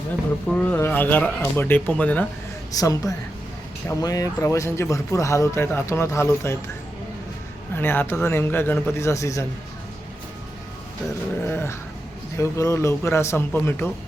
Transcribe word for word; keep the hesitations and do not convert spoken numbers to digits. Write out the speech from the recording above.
भरपूर आगार डेपोमध्ये ना संप आहे, त्यामुळे प्रवाशांचे भरपूर हाल होत आहेत, अतोनात हाल होत आहेत. आणि आता तर नेमका गणपतीचा सीझन, तर देव करो लवकर हा संप मिटो.